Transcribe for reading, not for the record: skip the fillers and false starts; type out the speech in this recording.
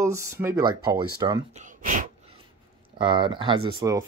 Maybe like polystone. It has this little